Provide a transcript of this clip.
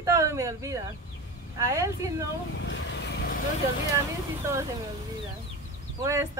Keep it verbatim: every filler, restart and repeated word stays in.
Todo me olvida. A él sí no, no se olvida, a mí sí todo se me olvida. Pues.